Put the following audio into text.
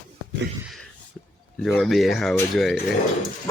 જો બે હાવ જોઈ.